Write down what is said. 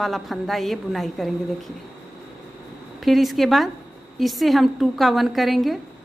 वाला फंदा ये बुनाई करेंगे। देखिए फिर इसके बाद इससे हम 2 का 1 करेंगे।